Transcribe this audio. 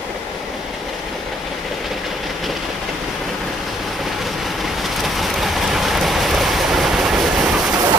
(no speech)